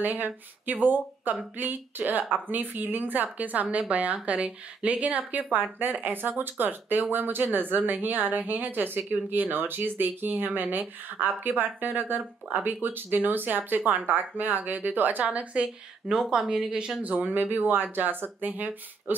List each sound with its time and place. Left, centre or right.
0.0 s a woman's voice: right; by 17.0 s centre
17.0 s a woman's voice: right